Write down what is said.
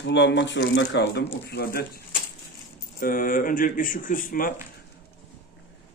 Pul almak zorunda kaldım. 30 adet. Öncelikle şu kısmı.